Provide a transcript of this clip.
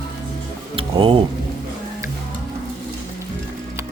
오.